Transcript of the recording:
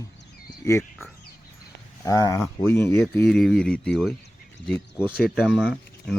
એક આ હોય, એક ઈર એવી રીતે હોય જે કોસેટામાં એનું.